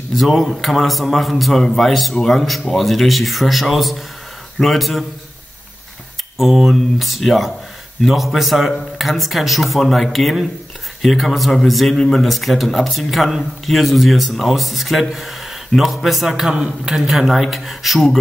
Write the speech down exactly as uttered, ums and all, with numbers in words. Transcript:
So kann man das dann machen, zum Beispiel weiß-orange, boah, sieht richtig fresh aus, Leute. Und ja, noch besser kann es kein Schuh von Nike geben. Hier kann man zum Beispiel sehen, wie man das Klett dann abziehen kann. Hier, so sieht es dann aus, das Klett. Noch besser kann, kann kein Nike-Schuh.